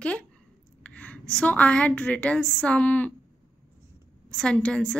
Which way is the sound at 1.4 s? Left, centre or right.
Centre.